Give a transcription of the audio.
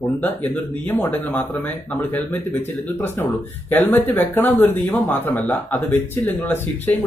ഉണ്ട് എന്നൊരു നിയമം ഉണ്ടെങ്കിൽ മാത്രമേ നമ്മൾ ഹെൽമെറ്റ് വെച്ചില്ലെങ്കിൽ പ്രശ്നമുള്ളൂ. ഹെൽമെറ്റ് വെക്കണം എന്നൊരു നിയമം മാത്രമല്ല, അത് വെച്ചില്ലെങ്കിലുള്ള ശിക്ഷയും.